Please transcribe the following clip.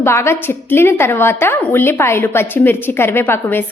బాగా చిట్లిన తర్వాత ఉల్లిపాయలు, పచ్చిమిర్చి, కరివేపాకు.